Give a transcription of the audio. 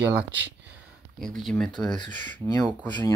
Udzielać. Jak widzimy, to jest już nieukorzenione.